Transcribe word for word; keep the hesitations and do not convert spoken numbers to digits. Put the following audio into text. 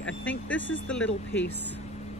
I think this is the little piece.